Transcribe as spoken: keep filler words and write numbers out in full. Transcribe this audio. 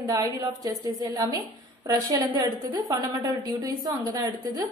இந்த ideal of justice எல்லாமே ரஷ்யாலேருந்து எடுத்தது. ஃபண்டமெண்டல் டியூட்டிஸும் அங்கே தான் எடுத்தது.